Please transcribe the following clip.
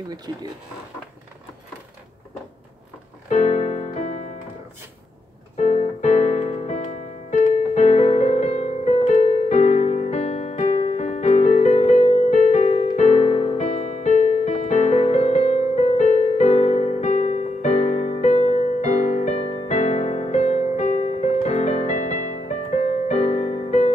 What you do.